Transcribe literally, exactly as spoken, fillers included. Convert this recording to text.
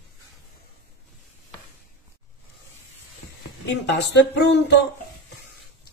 L'impasto è pronto.